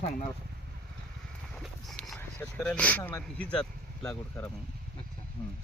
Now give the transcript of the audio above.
सांगणार? शेतकऱ्याला हे सांगणार की हीच जात लागवड करा म्हणून. अच्छा.